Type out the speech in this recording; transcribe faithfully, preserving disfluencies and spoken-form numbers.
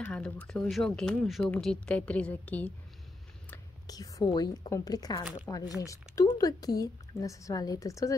Errado, porque eu joguei um jogo de Tetris aqui que foi complicado. Olha, gente, tudo aqui nessas valetas, todas.